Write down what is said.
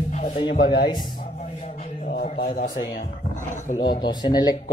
Kita nyo ba, guys? So, pakita ko sa inyo. Full auto. Sinelect ko.